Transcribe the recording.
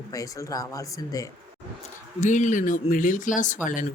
పైసలు రావాల్సిందే. వీళ్ళను మిడిల్ క్లాస్ వాళ్ళని.